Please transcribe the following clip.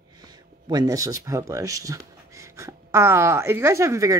When this was published. If you guys haven't figured